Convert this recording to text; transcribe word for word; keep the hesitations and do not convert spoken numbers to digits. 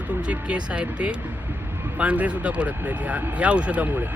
तुमचे केस आहेत ते पांढरेसुद्धा पडत नाहीत ह्या ह्या औषधामुळे.